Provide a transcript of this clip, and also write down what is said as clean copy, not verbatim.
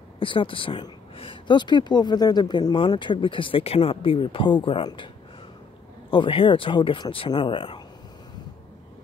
It's not the same. Those people over there, they're being monitored because they cannot be reprogrammed. Over here, it's a whole different scenario.